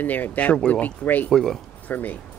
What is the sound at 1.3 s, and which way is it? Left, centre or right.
Speech, centre.